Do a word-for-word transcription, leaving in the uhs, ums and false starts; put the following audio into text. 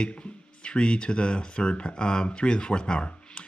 three to the third, um, three to the fourth power.